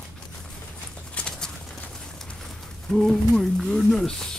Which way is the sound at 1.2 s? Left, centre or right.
Left.